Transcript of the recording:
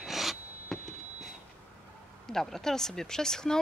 Dobra, teraz sobie przeschną.